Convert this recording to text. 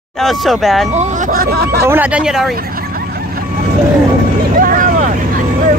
That was so bad. But we're not done yet, are we?